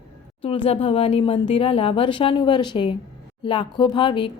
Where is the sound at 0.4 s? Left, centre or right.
Left.